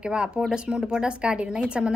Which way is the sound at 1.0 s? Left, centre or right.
Right.